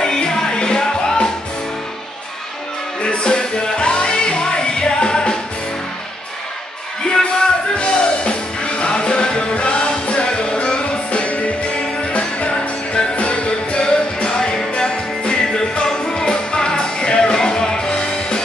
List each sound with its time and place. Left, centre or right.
0.0 s music: centre
3.0 s music: centre
7.1 s music: centre